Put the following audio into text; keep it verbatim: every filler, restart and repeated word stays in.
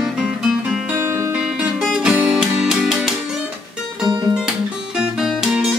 (no speech)